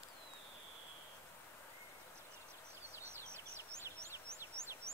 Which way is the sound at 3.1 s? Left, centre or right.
Right.